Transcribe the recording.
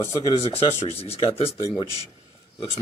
Let's look at his accessories. He's got this thing, which looks